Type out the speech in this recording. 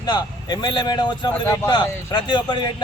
MLA madam వచ్చినప్పుడు పెట్టినా, ప్రతి ఒక్కటి పెట్టినా.